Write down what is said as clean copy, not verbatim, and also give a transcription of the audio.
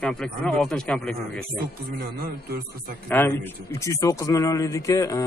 Komplektidan 6-komplektimizgacha. 309 milliondan 448 Ya'ni milliongacha. 309 millionlikniki.